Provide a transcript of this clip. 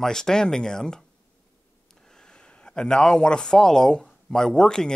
My standing end. And now I want to follow my working